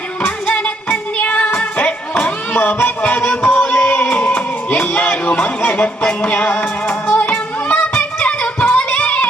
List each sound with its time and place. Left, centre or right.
0.4 s music: left